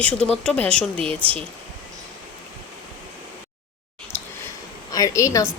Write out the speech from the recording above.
শুধুমাত্র বেসন দিয়েছি। আর এই নাস্তা।